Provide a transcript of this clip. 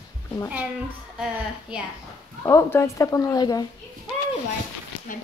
Pretty much. And, yeah. Oh, don't step on the Lego. No, we won't.